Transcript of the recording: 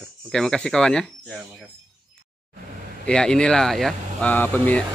Oke, makasih kawan ya. Ya, makasih. Ya, inilah ya.